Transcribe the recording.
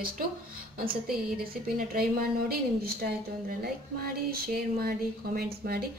ಎಷ್ಟು ಒಂದ್ಸತಿ ಈ ರೆಸಿಪಿನ ಟ್ರೈ ಮಾಡಿ ನೋಡಿ. ನಿಮ್ಗೆ ಇಷ್ಟ ಆಯಿತು ಅಂದರೆ ಲೈಕ್ ಮಾಡಿ, ಶೇರ್ ಮಾಡಿ, ಕಾಮೆಂಟ್ಸ್ ಮಾಡಿ.